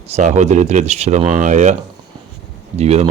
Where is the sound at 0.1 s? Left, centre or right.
Right.